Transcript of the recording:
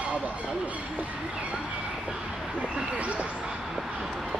Aber hallo.